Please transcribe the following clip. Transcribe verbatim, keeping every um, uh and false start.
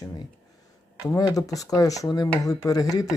Тому я допускаю, що вони могли перегрітися.